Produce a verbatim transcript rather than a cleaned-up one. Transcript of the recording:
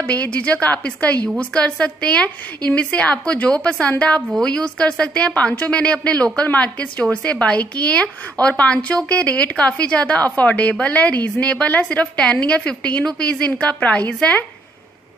बेझिझक आप इसका यूज़ कर सकते हैं। इनमें से आपको जो पसंद है आप वो यूज़ कर सकते हैं। पांचों मैंने अपने local market store से बाई किए हैं और पांचों के रेट काफ़ी ज़्यादा अफोर्डेबल है, रीजनेबल है। सिर्फ टेन या फिफ्टीन रुपीज़ इनका प्राइस है।